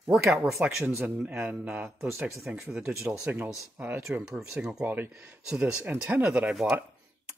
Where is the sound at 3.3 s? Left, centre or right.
Right.